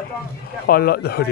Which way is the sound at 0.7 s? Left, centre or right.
Left.